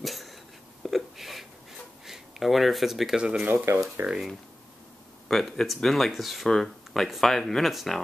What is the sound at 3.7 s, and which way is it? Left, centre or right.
Speech, right.